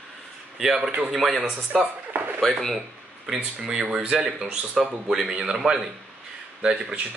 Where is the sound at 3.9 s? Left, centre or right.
Right; by 5.2 s centre.